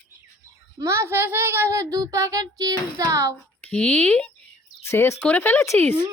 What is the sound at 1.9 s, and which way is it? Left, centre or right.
Speech, right.